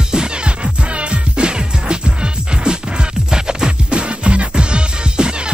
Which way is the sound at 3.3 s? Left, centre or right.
Right.